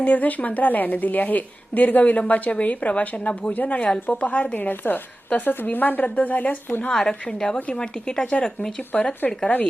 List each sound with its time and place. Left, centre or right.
0.0 s a woman's voice: left
4.5 s speech: left
6.9 s a woman's voice: centre
9.5 s speech: left